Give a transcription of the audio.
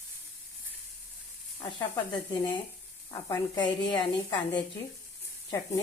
अशा पद्धतीने आपण कैरी आणि कांद्याची चटणी.